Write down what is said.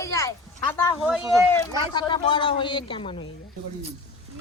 সাদা হয়ে মাথাটা বড় হয়ে কেমন হয়ে যায়।